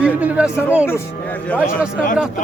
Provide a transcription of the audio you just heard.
20 lira sana olur. Başkasına bıraktım.